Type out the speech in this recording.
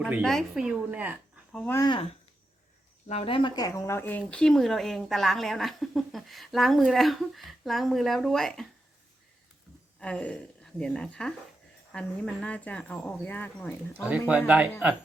มันได้ feel เนี่ย เพราะว่า เราได้มาแกะของเราเอง ขี้มือเราเองแต่ล้างแล้วนะ ล้างมือแล้ว ล้างมือแล้วด้วย เออเดี๋ยวนะคะ อันนี้มันน่าจะเอาออกยากหน่อยนะ เขาเรียกว่าได้อัด